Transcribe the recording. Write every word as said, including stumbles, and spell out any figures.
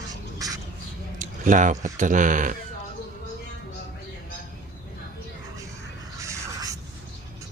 ลาวพัฒนา